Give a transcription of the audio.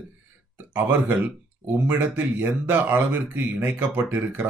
அவர்கள் உம்மிடத்தில் எந்த அளவிற்கு இணைக்கப்பட்டிருக்கிறார்கள்.